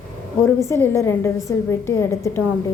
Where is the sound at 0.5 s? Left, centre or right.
Centre.